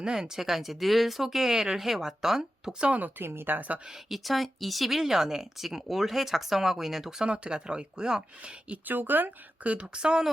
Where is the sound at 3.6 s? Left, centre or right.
Right.